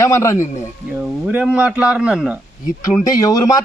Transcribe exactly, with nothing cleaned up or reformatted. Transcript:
ఏమనరా నిన్ను? ఎవరేం మాట్లాడరు నన్ను. ఇట్లుంటే ఎవరు.